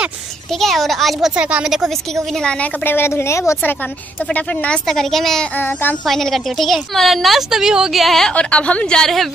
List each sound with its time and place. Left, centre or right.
0.5 s a woman's voice: centre
1.3 s speech: centre
1.7 s a woman's voice: centre
2.3 s a woman's voice: centre
2.8 s speech: left
3.6 s a woman's voice: left
4.8 s a woman's voice: centre
5.5 s a child's voice: left
6.0 s a woman's voice: centre
8.3 s a woman's voice: centre